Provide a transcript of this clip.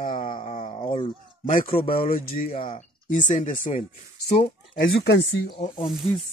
or microbiology inside the soil. So as you can see on this.